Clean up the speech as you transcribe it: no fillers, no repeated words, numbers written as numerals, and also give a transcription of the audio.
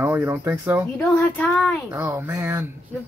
No, you don't think so? You don't have time. Oh, man.